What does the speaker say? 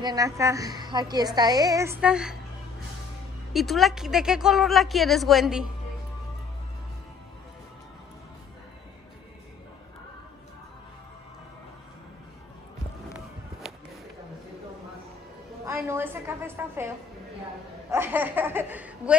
Miren acá, aquí está esta. ¿Y tú de qué color la quieres, Wendy? Ay, no, ese café está feo.